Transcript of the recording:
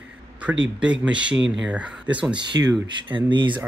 Pretty big machine here. This one's huge, and these are